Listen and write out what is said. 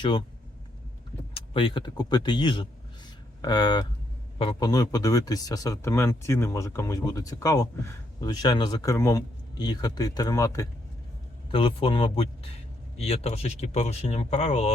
Хочу поїхати купити їжу. Пропоную подивитись асортимент, ціни, може, комусь буде цікаво. Звичайно, за кермом їхати і тримати телефон, мабуть, є трошечки порушенням правил.